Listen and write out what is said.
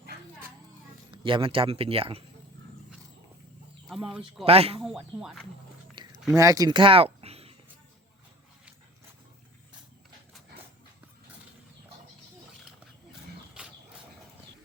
อย่ามันจำเป็นอย่าง เอามา ไป มาหวดหวด เมื่อกินข้าว